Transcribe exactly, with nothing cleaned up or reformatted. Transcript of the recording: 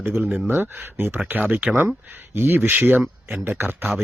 നടുവിൽ നിന്ന് നീ പ്രഖ്യാപിക്കണം, ഈ വിഷയം എന്റെ കർത്താവ്.